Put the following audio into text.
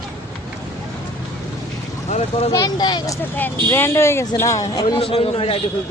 Brand হয়ে গেছে, brand হয়ে গেছে না?